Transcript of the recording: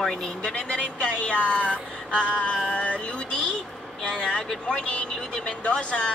Morning. Ganun na rin kay Ludi. Yan, good morning, Ludi Mendoza.